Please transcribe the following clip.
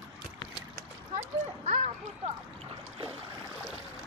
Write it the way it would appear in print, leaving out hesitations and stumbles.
Hadi. Aa, burada.